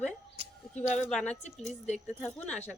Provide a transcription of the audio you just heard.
তো কীভাবে বানাচ্ছি প্লিজ দেখতে থাকুন। আশা।